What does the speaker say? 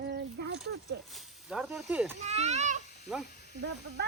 झाड तोडते. झाड तोडते मग?